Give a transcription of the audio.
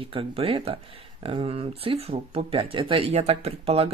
Как бы это цифру по 5. Это я так предполагаю.